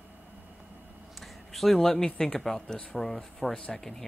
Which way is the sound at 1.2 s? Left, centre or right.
Centre.